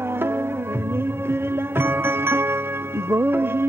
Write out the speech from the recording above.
निकला वो ही।